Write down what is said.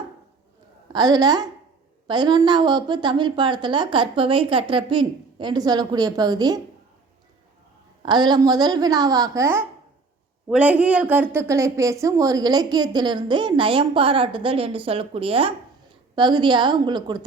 அதில் 11ஆம் வகுப்பு தமிழ் பாடத்தில் கற்பவை கற்றபின் என்று சொல்லக்கூடிய பகுதி. அதில் முதல் வினாவாக உலகியல் கருத்துக்களை பேசும் ஒரு இலக்கியத்திலிருந்து நயம் பாராட்டுதல் என்று சொல்லக்கூடிய பகுதியாக உங்களுக்கு கொடுத்து.